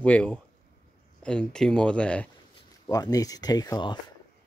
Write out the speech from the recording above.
Wheel and two more there, what I need to take off.